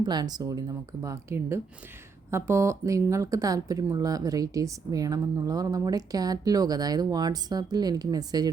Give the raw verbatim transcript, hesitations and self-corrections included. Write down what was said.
Plants കൂടി നമുക്ക് ബാക്കിയുണ്ട്. അപ്പോൾ നിങ്ങൾക്ക് താല്പര്യമുള്ള വെറൈറ്റീസ് വേണമെന്നുള്ളവർ നമ്മുടെ കാറ്റലോഗ്, അതായത് വാട്സാപ്പിൽ എനിക്ക് മെസ്സേജ്.